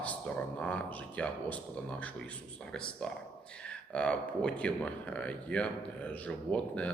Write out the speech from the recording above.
Сторона життя Господа нашого Ісуса Христа. Потім є животне.